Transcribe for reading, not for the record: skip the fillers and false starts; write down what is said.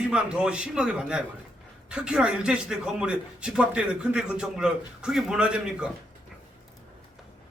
더 심하게 받냐 이 말이에요. 특히나 일제시대 건물에 집합되어 있는 근대 건축물 그게 문화재입니까?